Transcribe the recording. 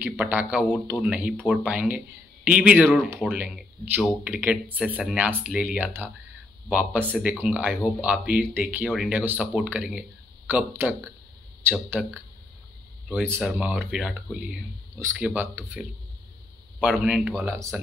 कि पटाखा वो तो नहीं फोड़ पाएंगे, टीवी ज़रूर फोड़ लेंगे। जो क्रिकेट से संन्यास ले लिया था वापस से देखूंगा। I hope आप भी देखिए और इंडिया को सपोर्ट करेंगे। कब तक? जब तक रोहित शर्मा और विराट कोहली हैं, उसके बाद तो फिर परमानेंट वाला।